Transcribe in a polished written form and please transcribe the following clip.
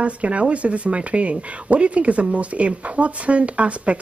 Ask you, and I always do this in my training, what do you think is the most important aspect